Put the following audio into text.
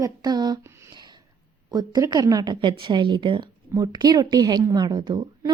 ಇವತ್ತು ಉತ್ತರ ಕರ್ನಾಟಕದ ಶೈಲಿದ ಮುಟ್ಕಿ ರೊಟ್ಟಿ ಹೆಂಗೆ ಮಾಡೋದು.